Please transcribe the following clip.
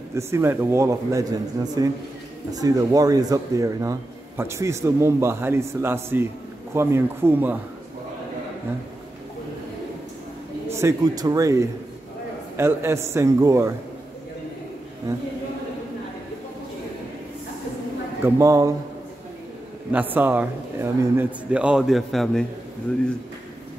They seem like the wall of legends, you know what I'm saying? I see the warriors up there, you know. Patrice Lumumba, Haile Selassie, Kwame Nkrumah, yeah? Sekou Touré, L.S. Senghor, yeah? Gamal Nasser. I mean, they're all their family.